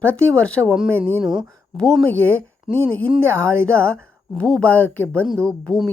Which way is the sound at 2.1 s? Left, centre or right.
Left.